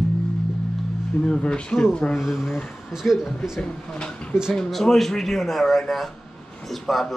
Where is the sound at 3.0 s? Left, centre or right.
Centre.